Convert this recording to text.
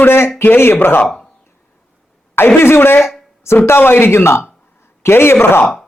K Abraham, IPCയുടെ സൃഷ്ടാവായിരിക്കുന്ന K Abraham.